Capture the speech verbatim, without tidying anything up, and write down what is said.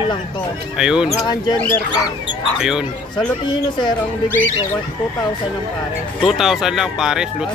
Lang to. Ayun. Mga ungender to. Ayun. Sa Lutino, sir, ang bigay ko, two thousand ng pare. two thousand lang pares.